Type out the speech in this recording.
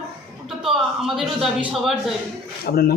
ওটা তো আমাদেরও দাবি, সবার দাবি। আপনার নাম?